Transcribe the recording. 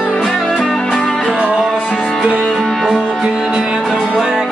The horse has been broken and the wagon.